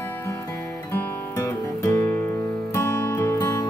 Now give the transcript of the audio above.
(no speech)